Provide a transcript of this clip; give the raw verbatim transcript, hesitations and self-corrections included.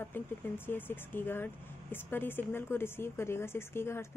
Uplink frequency है six gigahertz, इस पर ये सिग्नल को रिसीव करेगा। Six gigahertz.